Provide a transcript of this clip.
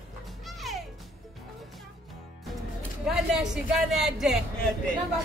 Ghana hye, Ghana ɛdɛ.